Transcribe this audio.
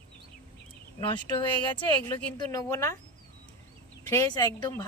নষ্ট হয়ে গেছে, এগুলো কিন্তু নেবো না, ফ্রেশ একদম।